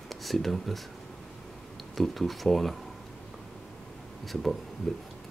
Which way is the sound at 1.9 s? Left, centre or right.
Centre.